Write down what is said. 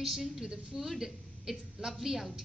To the food, it's lovely out.